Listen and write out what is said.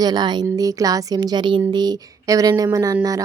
ఎలా అయింది, క్లాస్ ఏం జరిగింది, ఎవరైనా ఏమైనా అన్నారా?